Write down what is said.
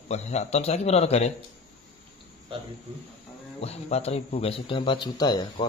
Wah, sak ton saiki piro regane? 4000. Wah, 4000 guys, sudah 4 juta ya.